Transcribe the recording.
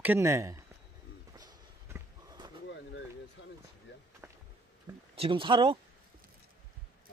좋겠네. 그거 아니라 여기 사는 집이야. 지금 살아?